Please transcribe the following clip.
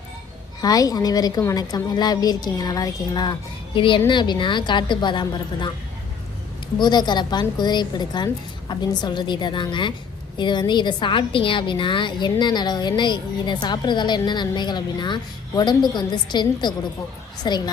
Hi, அனைவருக்கும் வணக்கம். எல்லாம் எப்படி இருக்கீங்க? நல்லா இருக்கீங்களா? இது என்ன அப்படின்னா காட்டு பாதாம் பருப்பு தான். பூதக்கரப்பான், குதிரை பிடுக்கான் அப்படின்னு சொல்கிறது இதை தாங்க. இது வந்து இதை சாப்பிட்டீங்க அப்படின்னா என்ன இதை சாப்பிட்றதால என்ன நன்மைகள் அப்படின்னா உடம்புக்கு வந்து ஸ்ட்ரென்த்தை கொடுக்கும், சரிங்களா?